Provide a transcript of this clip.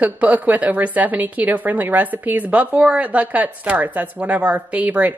Cookbook with over 70 keto-friendly recipes before the cut starts. That's one of our favorite